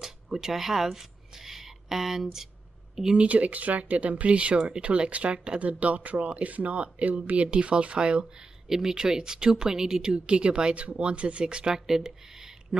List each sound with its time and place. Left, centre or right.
0.0 s a sound: centre
3.2 s speech: right
5.6 s speech: right
8.6 s speech: centre